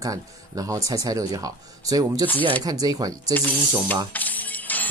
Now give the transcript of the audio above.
看，然后猜猜乐就好。所以我们就直接来看这只英雄吧。